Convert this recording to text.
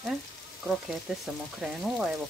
Krokete sam okrenula, evo.